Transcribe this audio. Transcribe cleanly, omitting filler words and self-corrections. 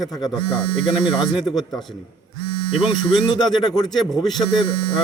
থাকা দরকার। এখানে আমি রাজনীতি করতে আসিনি। এবং শুভেন্দুদা যেটা করছে, ভবিষ্যতের